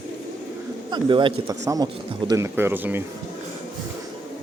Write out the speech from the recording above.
На бюветі так само тут на годиннику, я розумію.